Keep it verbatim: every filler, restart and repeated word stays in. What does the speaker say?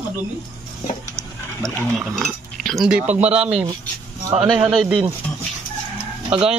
Madumi. Balik mo na ito. Hindi, pag marami, hanay-hanay din. Pag.